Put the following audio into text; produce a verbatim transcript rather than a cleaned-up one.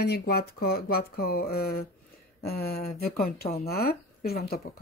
Gładko, gładko wykończone. Już Wam to pokażę.